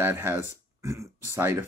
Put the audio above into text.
That has side